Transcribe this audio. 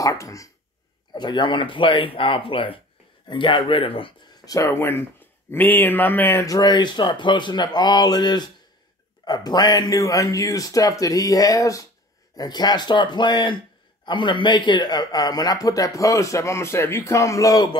Them. I was like, y'all want to play? I'll play. And got rid of them. So when me and my man Dre start posting up all of this brand new unused stuff that he has, and cats start playing, I'm going to make it, when I put that post up, I'm going to say, if you come low.